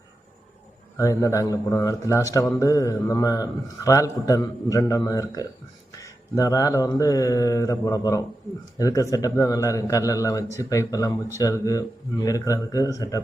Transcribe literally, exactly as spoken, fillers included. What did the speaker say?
அது எந்த டேங்கில் போடுவோம். அடுத்து லாஸ்ட்டாக வந்து நம்ம இறால் குட்டன் ரெண்டு ஒன்று இருக்குது. இந்த இறாலை வந்து இதில் போட போகிறோம். இதுக்கு செட்டப் தான் நல்லா இருக்கும். கல்லெல்லாம் வச்சு பைப்பெல்லாம் வச்சு அதுக்கு இருக்கிறதுக்கு செட்டப்.